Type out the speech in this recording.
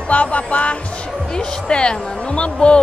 A parte externa, numa boa.